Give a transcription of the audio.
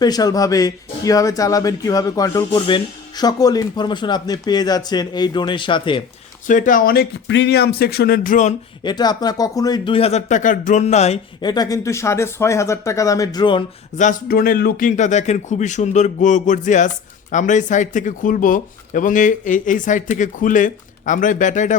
স্পেশালভাবে কীভাবে চালাবেন, কীভাবে কন্ট্রোল করবেন, সকল ইনফরমেশন আপনি পেয়ে যাচ্ছেন এই ড্রোনের সাথে। সো এটা অনেক প্রিমিয়াম সেকশনের ড্রোন। এটা আপনারা কখনোই 2000 টাকার ড্রোন নাই, এটা কিন্তু 6500 টাকা দামের ড্রোন। জাস্ট ড্রোনের লুকিংটা দেখেন, খুবই সুন্দর, গর্জিয়াস। আমরা এই সাইড থেকে খুলবো এবং এই সাইড থেকে খুলে আমরা এই ব্যাটারিটা।